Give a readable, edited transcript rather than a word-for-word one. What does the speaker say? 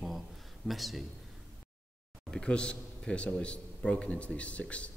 More messy. Because PSL is broken into these six